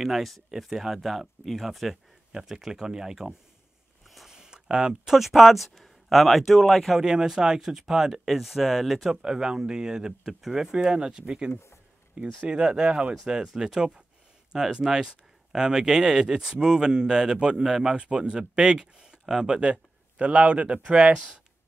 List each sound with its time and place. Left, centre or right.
0.0 s speech: centre
2.3 s speech: centre
4.3 s a sound: centre
5.1 s speech: centre
7.0 s speech: centre
9.1 s speech: centre